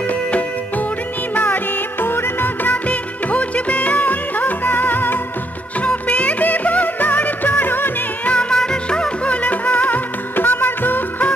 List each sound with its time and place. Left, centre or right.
0.1 s music: left
2.9 s music: left
5.8 s music: left
8.3 s music: left
8.5 s music: centre; by 11.2 s left